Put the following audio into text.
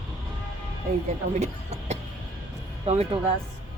এই যে টমেটো গাছ।